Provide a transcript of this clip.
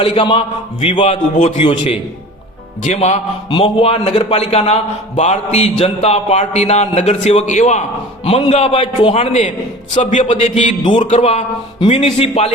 પાલિકામાં વિવાદ ઊભો થયો છે, જેમાં મહુવા નગરપાલિકાના ભારતીય જનતા પાર્ટીના નગરસેવક એવા મંગાભાઈ ચૌહાણને સભ્યપદેથી દૂર કરવા મ્યુનિસિપાલિટી.